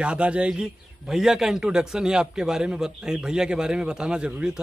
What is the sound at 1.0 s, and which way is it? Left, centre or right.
A man's voice, centre.